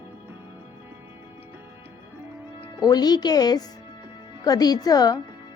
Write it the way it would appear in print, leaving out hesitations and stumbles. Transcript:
ओली केस कधीच.